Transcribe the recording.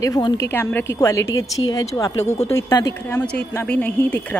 मेरे फ़ोन के कैमरा की क्वालिटी अच्छी है, जो आप लोगों को तो इतना दिख रहा है, मुझे इतना भी नहीं दिख रहा।